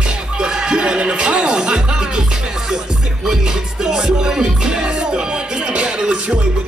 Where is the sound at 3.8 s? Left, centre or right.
Right.